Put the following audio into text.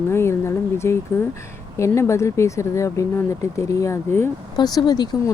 இருந்தாலும் விஜய்க்கு என்ன பதில் பேசுறது அப்படின்னு வந்துட்டு தெரியாது. பசுபதிக்கும்.